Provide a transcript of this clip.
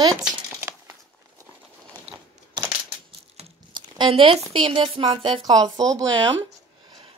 And this theme this month is called Full Bloom.